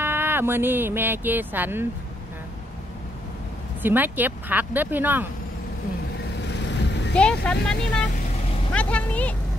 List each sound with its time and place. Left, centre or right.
0.0 s speech: centre
3.8 s speech: centre
6.7 s vehicle: left
7.4 s speech: centre